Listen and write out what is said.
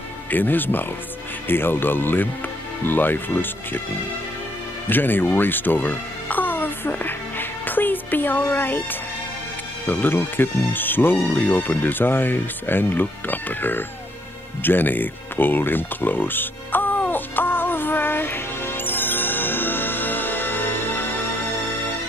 In his mouth, he held a limp, lifeless kitten. Jenny raced over. Oliver, please be all right. The little kitten slowly opened his eyes and looked up at her. Jenny pulled him close. Oh, Oliver.